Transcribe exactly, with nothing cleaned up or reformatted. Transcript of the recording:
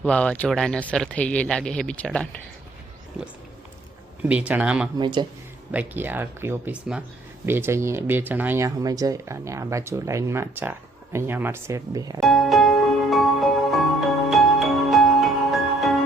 વાવાઝોડાને અસર થઈ ગઈ લાગે છે બિચારાને. બસ બે જણા આમાં હમાઈ જાય, બાકી આ આખી ઓફિસમાં બે જઈએ, બે જણા અહીંયા હમાઈ જાય અને આ બાજુ લાઈનમાં ચાર. અહીંયા અમારે સેટ બે.